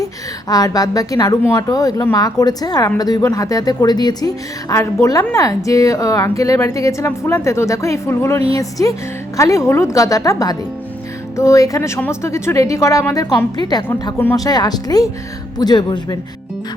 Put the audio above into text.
আর বাদবাকি নাড়ু মোয়াটো এগুলো মা করেছে, আর আমরা দুই বোন হাতে হাতে করে দিয়েছি। আর বললাম না যে আঙ্কেলের বাড়িতে গেছিলাম ফুল আনতে, তো দেখো এই ফুলগুলো নিয়ে এসেছি, খালি হলুদ গাঁদাটা বাদে। তো এখানে সমস্ত কিছু রেডি করা আমাদের কমপ্লিট। এখন ঠাকুরমশাই আসলেই পুজোয় বসবেন।